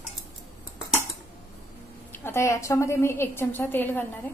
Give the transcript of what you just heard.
आता याच्यामध्ये मी 1 चमचा तेल घालणार आहे.